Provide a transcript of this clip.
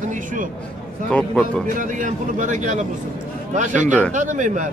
Ish yo'q. To'ppa to'g'ri. Beradigan puli barakali bo'lsin. Mana shu Shunday. akani tanimayman.